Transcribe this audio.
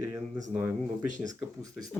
Я не знаю, ну, обичні з капустою.